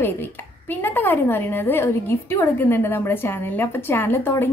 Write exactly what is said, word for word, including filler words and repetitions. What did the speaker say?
ചെയ്ത് വെക്കാം. പിന്നത്തെ കാര്യം എന്ന് പറയുന്നത് ഒരു ഗിഫ്റ്റ് കൊടുക്കുന്നുണ്ട് നമ്മുടെ ചാനലിൽ. അപ്പോൾ ചാനൽ തുടങ്ങി.